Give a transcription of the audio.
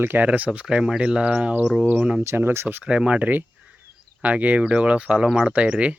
ಯಾರ್ಯಾರು ಸಬ್ಸ್ಕ್ರೈಬ್ ಮಾಡಿಲ್ಲ ಅವರು ನಮ್ಮ ಚಾನಲ್ಗೆ ಸಬ್ಸ್ಕ್ರೈಬ್ ಮಾಡಿರಿ. ಹಾಗೆ ವಿಡಿಯೋಗಳ ಫಾಲೋ ಮಾಡ್ತಾಯಿರ್ರಿ.